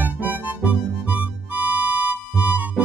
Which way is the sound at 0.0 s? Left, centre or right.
Right.